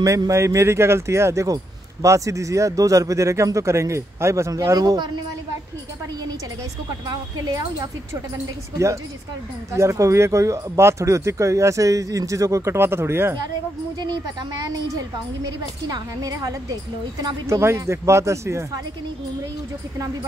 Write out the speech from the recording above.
मेरी क्या गलती है? देखो बात सीधी सी है, 2000 रुपये दे रखे हम तो करेंगे, आई बस समझ। और वो करने वाली बात ठीक है, पर ये नहीं चलेगा, इसको कटवा के ले आओ या फिर छोटे बंदे किसी को भेजो जिसका ढंग का यार कोई ये कोई बात थोड़ी होती, कोई ऐसे इन चीज़ों को कटवाता थोड़ी है यार। देखो मुझे नहीं पता, मैं नहीं झेल पाऊंगी, मेरी बस की ना है, मेरे हालत देख लो, इतना भी तो भाई देख बात ऐसी है, लेके नहीं घूम रही हूँ जो कितना भी।